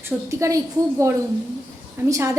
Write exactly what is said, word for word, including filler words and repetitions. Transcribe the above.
সত্যিকারেই খুব গরম। আমি সাদা।